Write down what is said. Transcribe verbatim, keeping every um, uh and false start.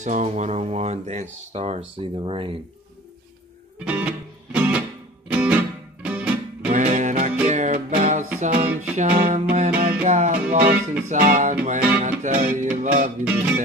Song one oh one, Dance Stars, See the Rain. When I care about sunshine, when I got lost inside, when I tell you love you, just